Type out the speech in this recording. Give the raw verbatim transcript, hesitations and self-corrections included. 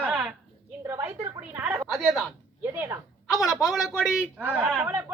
இன்று வைத்திருக்கூடிய நாடகம் அதேதான். எதேதான்? அவள பவள கொடி. அவளை.